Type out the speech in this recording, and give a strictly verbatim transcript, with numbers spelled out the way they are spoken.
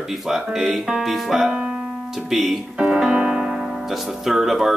B flat, A, B flat to B. That's the third of our